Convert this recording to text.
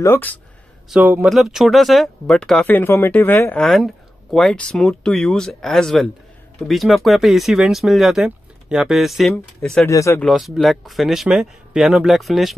Looks. सो मतलब छोटा सा है बट काफ़ी इन्फॉर्मेटिव है and quite smooth to use as well. तो बीच में आपको यहाँ पे एसी वेंट्स मिल जाते हैं। यहाँ पे सेम इस साइड जैसा gloss black finish में, piano black finish.